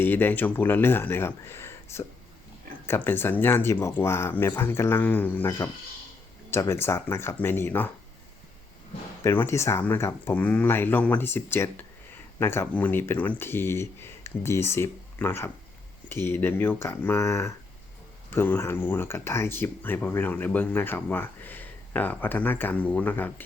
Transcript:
แดงชมพูละเลือนะครับ ก็เป็นสัญญาณที่บอกว่าแม่พันธุ์กำลังนะครับ จะเป็นสัดนะครับแม่นี้เนาะ เป็นวันที่ 3 นะครับ ผมไล่ลงวันที่ 17 นะครับ มื้อนี้เป็นวันที่ 20 นะครับ ที่ได้มีโอกาสมาเพิ่มอาหารหมูแล้วก็ถ่ายคลิปให้พ่อพี่น้องได้เบิ่งนะครับว่าพัฒนาการหมูนะครับ